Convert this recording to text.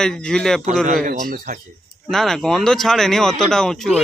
ঝুলে পুরো রয়েছে। গন্ধ ছাড়ছে। না না, গন্ধ ছাড়েনি, অতটা উঁচু।